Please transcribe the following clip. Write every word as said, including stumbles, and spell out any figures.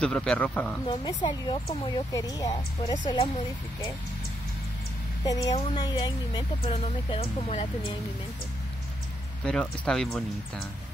Tu propia ropa. No me salió como yo quería, por eso la modifiqué. Tenía una idea en mi mente, pero no me quedó como la tenía en mi mente. Pero está bien bonita.